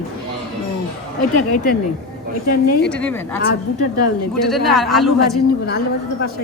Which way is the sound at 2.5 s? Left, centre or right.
Left.